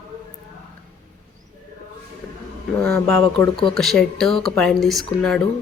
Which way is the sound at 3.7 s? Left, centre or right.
Centre.